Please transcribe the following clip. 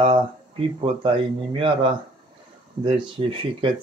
Pipota, inimioara, deci.